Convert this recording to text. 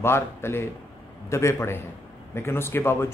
बार तले दबे पड़े हैं, लेकिन उसके बावजूद।